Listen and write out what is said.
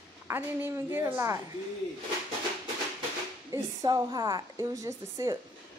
I didn't even get a lot. You did. It's so hot. It was just a sip.